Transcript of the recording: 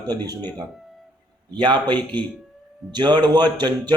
दिसून येतात. यापैकी जड व चंचल.